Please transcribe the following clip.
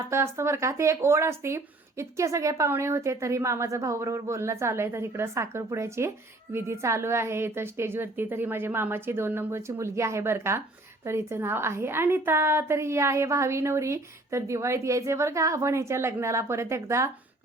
नातं असतं बरं का, ते एक ओढ असती. इतके सगळे पाहुणे होते तरी मामाचा भाऊबरोबर बोलणं चालू आहे. तर इकडं साखरपुड्याची विधी चालू आहे. तर स्टेजवरती तरी माझ्या मामाची 2 नंबरची मुलगी आहे बरं का, तर हिचं नाव आहे अनिता. तर ही आहे भावी नवरी. तर दिवाळीत यायचे बरं का आपण ह्याच्या लग्नाला परत एकदा.